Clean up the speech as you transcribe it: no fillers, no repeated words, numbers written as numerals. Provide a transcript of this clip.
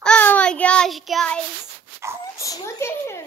Oh my gosh, guys. Look at him.